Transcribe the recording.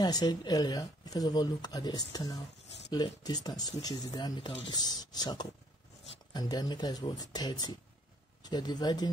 I said earlier, first of all look at the external distance, which is the diameter of this circle, and diameter is what? 30. So you're dividing.